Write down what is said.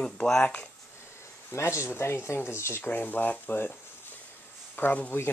With black. It matches with anything because it's just gray and black, but probably